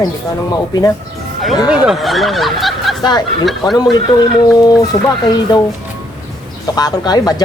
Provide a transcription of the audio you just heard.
Hindi ka nang ma-open na. Hindi ba? Ano na, eh. Basta, ano mo gid to imo suba kay daw tukatol kayo, badya.